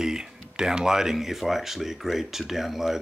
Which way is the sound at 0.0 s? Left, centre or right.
Centre.